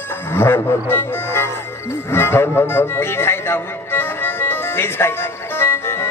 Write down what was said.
तीच आहे दाऊ, तीच आहे.